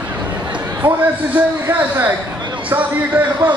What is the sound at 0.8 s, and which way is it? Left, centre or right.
A man's voice, right.